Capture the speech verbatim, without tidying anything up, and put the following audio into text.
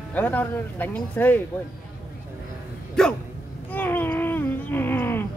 Ờ, tao đánh nhánh C quên. Go.